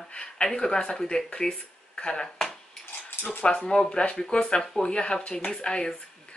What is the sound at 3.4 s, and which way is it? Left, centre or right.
Speech, left.